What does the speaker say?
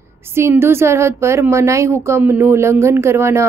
સિંધુ સરહદ પર મનાઈ હુકમનું ઉલ્લંઘન કરવાના.